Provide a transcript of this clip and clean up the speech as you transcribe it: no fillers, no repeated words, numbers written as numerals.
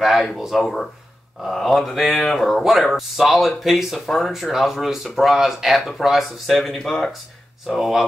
Valuables over onto them or whatever. Solid piece of furniture, and I was really surprised at the price of 70 bucks. So I